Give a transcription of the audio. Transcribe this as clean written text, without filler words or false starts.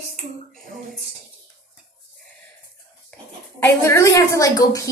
Oh, it's sticky. I literally have to like go pee.